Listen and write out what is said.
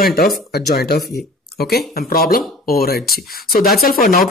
Of adjoint of A. Okay, and problem over ஆயிடுச்சு. So that's all for now.